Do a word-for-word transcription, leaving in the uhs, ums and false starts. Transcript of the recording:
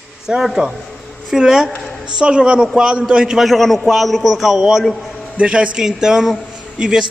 Certo? Ó. Filé, só jogar no quadro. Então a gente vai jogar no quadro, colocar o óleo, deixar esquentando e ver se